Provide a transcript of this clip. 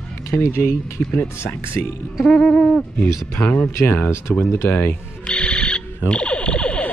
Kenny G keeping it sexy. Use the power of jazz to win the day. Oh.